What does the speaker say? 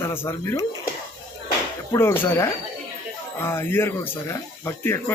Sir మీరు ఎప్పుడు ఒకసారా? ఇయర్కి ఒకసారా? భక్తి ఎక్కువ.